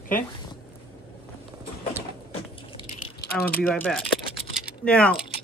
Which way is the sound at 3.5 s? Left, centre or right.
Left.